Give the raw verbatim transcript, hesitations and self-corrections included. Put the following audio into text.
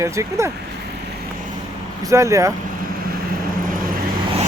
Gelecek mi de? Güzel ya.